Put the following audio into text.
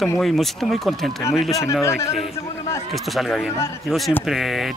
Me siento muy contento y muy ilusionado de que esto salga bien, ¿no? Yo siempre he